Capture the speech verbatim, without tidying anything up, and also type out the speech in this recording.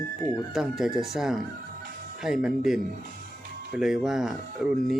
ปู่ตั้งใจจะสร้าง ให้มันเด่น ไปเลยว่ารุ่นนี้